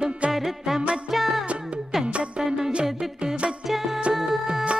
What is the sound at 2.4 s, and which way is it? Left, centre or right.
Music, centre.